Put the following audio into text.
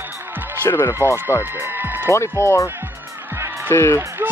Should have been a false start there. 24-7.